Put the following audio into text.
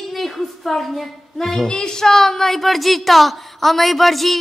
Innej huskarnie. Najmniejsza, a najbardziej ta, a najbardziej.